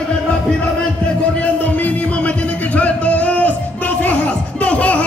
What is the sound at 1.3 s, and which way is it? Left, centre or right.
Music, left.